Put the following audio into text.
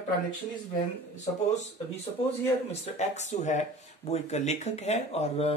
Transaction is when suppose here Mr. X जो है वो एक लेखक है और।